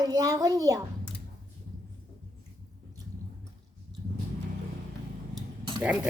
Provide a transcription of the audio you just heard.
ยายคนเดียว แถม